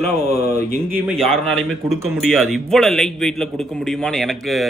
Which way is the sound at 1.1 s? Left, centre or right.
Centre.